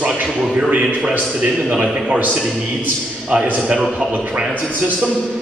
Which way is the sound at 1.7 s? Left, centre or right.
Centre.